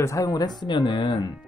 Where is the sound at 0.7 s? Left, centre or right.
Left.